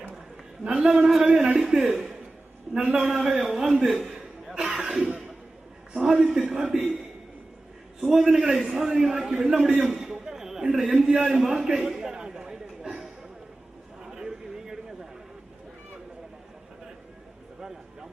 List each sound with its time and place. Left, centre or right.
0.7 s a man's voice: centre
2.7 s a man's voice: centre
3.0 s a man's voice: centre
3.8 s chuckle: centre
4.8 s cough: centre
5.9 s a man's voice: centre
8.0 s a man's voice: centre
12.3 s chatter: centre
14.0 s a sound: centre